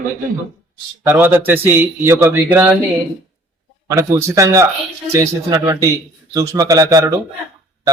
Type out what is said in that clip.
తర్వాత వచ్చేసి ఈ యొక్క విగ్రహాన్ని మనకు ఉచితంగా చేసించినటువంటి సూక్ష్మ కళాకారుడు.